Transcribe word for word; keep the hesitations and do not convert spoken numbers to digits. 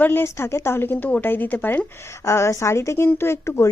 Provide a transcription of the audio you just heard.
Less থাকে তাহলে কিন্তু ওটাই দিতে পারেন। শাড়িতে কিন্তু একটু গোল্ডেন।